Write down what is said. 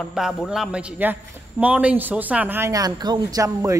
345 anh chị nhé. Morning số sàn 2010.